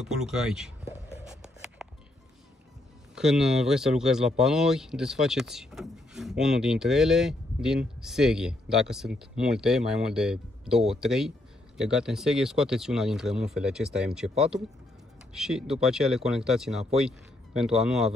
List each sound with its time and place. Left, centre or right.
0.0 s speech: centre
1.2 s a sound: centre
3.2 s speech: centre